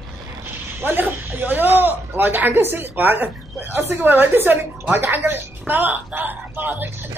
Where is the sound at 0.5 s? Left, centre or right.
Right.